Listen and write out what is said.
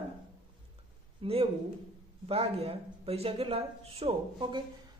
90 ભાગ્યા પૈસા કેટલા? 100. ઓકે.